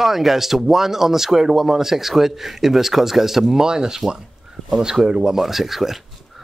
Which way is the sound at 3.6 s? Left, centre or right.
Right.